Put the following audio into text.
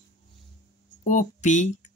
OP.